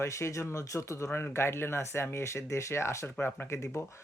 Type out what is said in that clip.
সেই জন্য যত ধরনের গাইডলাইন আছে আমি এসে দেশে আসার পর আপনাকে দিব।